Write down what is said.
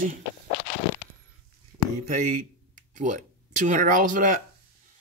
You paid, what, $200 for that?